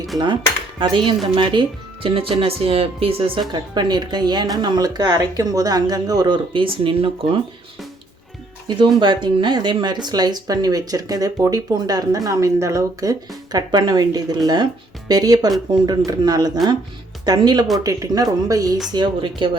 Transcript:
அதையும் இந்த மாதிரி சின்ன சின்ன பீசஸாக கட் பண்ணியிருக்கேன். ஏன்னா நம்மளுக்கு அரைக்கும் போது அங்கங்கே ஒரு ஒரு பீஸ் நின்றுக்கும். இதுவும் பார்த்திங்கன்னா இதே மாதிரி ஸ்லைஸ் பண்ணி வச்சுருக்கேன். இதே பொடி பூண்டாக இருந்தால் நாம் இந்த அளவுக்கு கட் பண்ண வேண்டியதில்லை. பெரிய பல் பூண்டுன்றதுனால தான். தண்ணியில் போட்டுட்டிங்கன்னா ரொம்ப ஈஸியாக உரிக்க.